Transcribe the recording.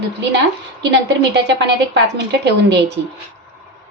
धुतली ना की नंतर मिठाच्या पाण्यात एक 5 मिनिटं ठेवून द्यायची.